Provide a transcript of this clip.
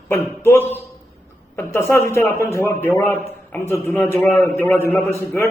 पण तसाच विचार आपण जेव्हा देवळा, आमचा जुना देवळा जिल्हा परिषद गट.